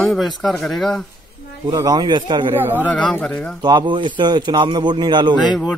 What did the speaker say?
बहिष्कार करेगा, पूरा गांव ही बहिष्कार करेगा। पूरा गांव करेगा। तो आप इस चुनाव में वोट नहीं डालोगे? नहीं, वोट।